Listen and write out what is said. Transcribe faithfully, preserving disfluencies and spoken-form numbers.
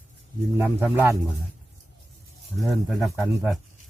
ยิ้มน้ำสำล้านหมดแล้ว เล่นไปนับกันไป